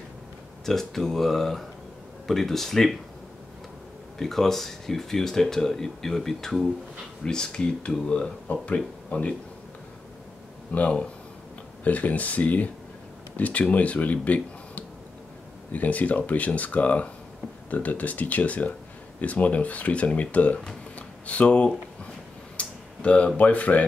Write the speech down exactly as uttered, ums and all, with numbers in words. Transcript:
Just to uh, put it to sleep, because he feels that uh, it, it will be too risky to uh, operate on it. Now, as you can see, this tumor is really big. You can see the operation scar, the, the, the stitches here. It's more than three centimeters. So the boyfriend.